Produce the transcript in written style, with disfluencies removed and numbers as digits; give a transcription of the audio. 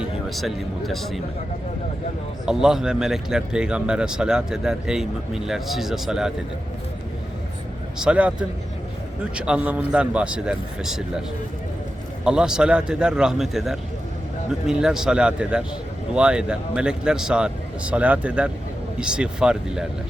Ve sellimu teslime. Allah ve melekler peygambere salat eder. Ey müminler, siz de salat edin. Salatın üç anlamından bahseder müfessirler. Allah salat eder, rahmet eder. Müminler salat eder, dua eder. Melekler salat eder, istiğfar dilerler.